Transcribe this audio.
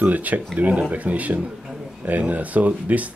Do the check during the vaccination, and so this.